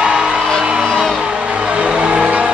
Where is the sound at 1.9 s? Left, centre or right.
Right.